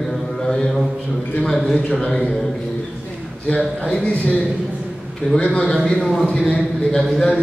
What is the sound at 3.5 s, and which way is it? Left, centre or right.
Speech, left.